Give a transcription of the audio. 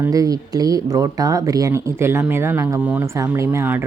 வந்து இட்லி, புரோட்டா, பிரியாணி இது எல்லாமே தான் நாங்கள் 3 ஃபேமிலியுமே ஆர்டர்.